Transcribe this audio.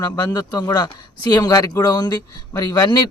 బంధుత్వం కూడా సీఎం గారికి కూడా ఉంది. మరి ఇవన్నీ.